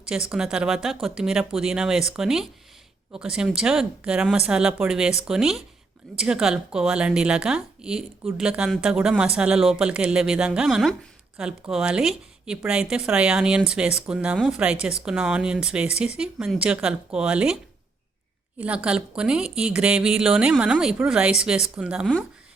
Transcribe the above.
చేసుకున్న తర్వాత కొత్తిమీర, పుదీనా వేసుకొని ఒక చెంచా గరం మసాలా పొడి వేసుకొని మంచిగా కలుపుకోవాలండి. ఇలాగా ఈ గుడ్లకంతా కూడా మసాలా లోపలికి వెళ్ళే విధంగా మనం కలుపుకోవాలి. ఇప్పుడైతే ఫ్రై ఆనియన్స్ వేసుకుందాము. ఫ్రై చేసుకున్న ఆనియన్స్ వేసేసి మంచిగా కలుపుకోవాలి. ఇలా కలుపుకొని ఈ గ్రేవీలోనే మనం ఇప్పుడు రైస్ వేసుకుందాము.